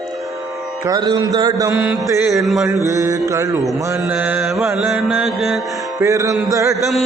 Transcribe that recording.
கருந்தடம் தேன்மல்கு கழுமல வளநகர் பெருந்தடம்.